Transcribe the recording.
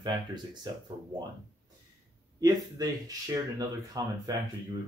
Factors except for one. If they shared another common factor, you would